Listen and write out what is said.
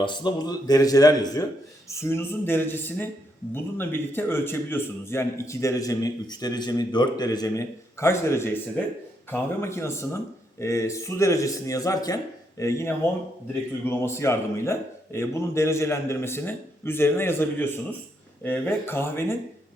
Aslında burada dereceler yazıyor. Suyunuzun derecesini bununla birlikte ölçebiliyorsunuz. Yani 2 derece mi, 3 derece mi, 4 derece mi, kaç derece ise de kahve makinesinin su derecesini yazarken yine Home Direct uygulaması yardımıyla bunun derecelendirmesini üzerine yazabiliyorsunuz. Ve kahvenin